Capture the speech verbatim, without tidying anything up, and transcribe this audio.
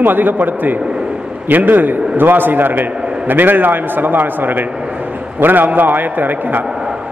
அதிகப்படுத்து என்று துவா செய்தார்கள் நபிகள் நாயகம் ஸல்லல்லாஹு அலைஹி வஸல்லம் அவர்கள். உடனே அல்லாஹ் ஆயத்தை இறக்கினார்.